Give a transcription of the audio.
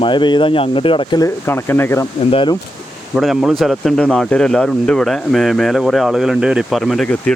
മഴ പെയ്താൽ ഞാൻ അങ്ങോട്ട് കടക്കൽ കണക്കന്നേക്കണം. എന്തായാലും ഇവിടെ നമ്മളും സ്ഥലത്തുണ്ട്, നാട്ടുകാരെല്ലാവരും ഉണ്ട്. ഇവിടെ മേലെ കുറേ ആളുകളുണ്ട്, ഡിപ്പാർട്ട്മെൻറ്റൊക്കെ എത്തി.